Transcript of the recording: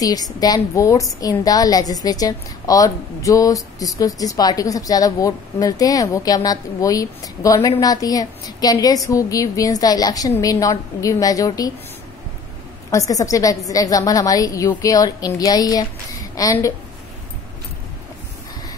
Seats than votes in the legislature. और जो जिसको जिस पार्टी को सबसे ज़्यादा वोट मिलते हैं वो क्या बनाती, वही गवर्नमेंट बनाती है। Candidates who give wins the election may not give majority. और इसका सबसे बेस्ट एग्जाम्पल हमारी यूके और इंडिया ही है। एंड।